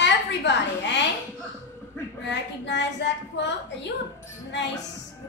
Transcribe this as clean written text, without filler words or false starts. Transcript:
Everybody, eh? Recognize that quote? Are you a nice?